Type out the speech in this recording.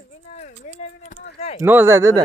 નો જાય દાદા.